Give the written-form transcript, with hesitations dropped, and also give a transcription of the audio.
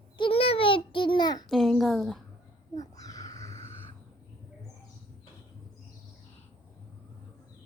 కింద పెట్టిన. ఏం కాదులే.